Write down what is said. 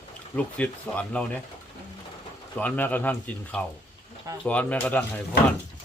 ลูกศิษย์สอนเราเนี่ย สอนแม้กระทั่งกินข้าว ค่ะ สอนแม้กระทั่งให้พร